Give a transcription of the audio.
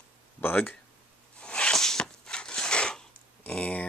Bug. And